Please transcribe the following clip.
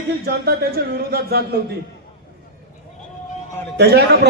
देखील जनता त्यांच्या विरोधात जात नव्हती. त्याच्या एका.